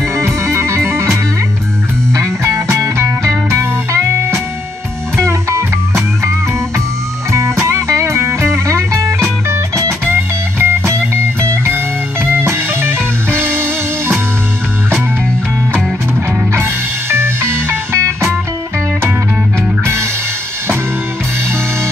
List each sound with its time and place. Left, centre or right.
0.1 s music: right
7.2 s music: right
10.0 s music: right
16.5 s music: right
19.8 s music: right